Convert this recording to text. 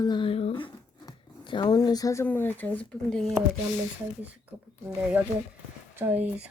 자, 오늘 사슴을 장수풍뎅이 어제 한번 살기 시켜볼 건데, 요즘 저희.